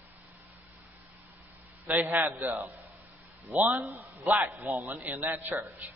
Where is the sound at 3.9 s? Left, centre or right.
Right.